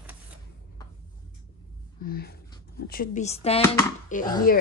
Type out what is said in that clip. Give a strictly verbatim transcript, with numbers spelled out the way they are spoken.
It should be stand here.